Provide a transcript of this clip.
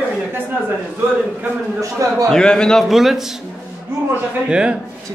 You have enough bullets? Yeah?